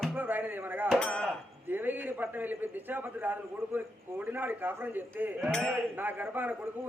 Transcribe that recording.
రాయనది ఏమనగా దేవగిరి పట్టణం వెళ్ళిపోయి దిశాపతి రాజును కొడుకు కోడినాడి కాపురం చెప్తే నా గర్భాన కొడుకు.